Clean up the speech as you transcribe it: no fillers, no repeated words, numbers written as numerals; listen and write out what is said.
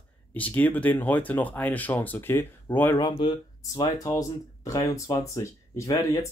Ich gebe denen heute noch eine Chance, okay? Royal Rumble 2023. Ich werde jetzt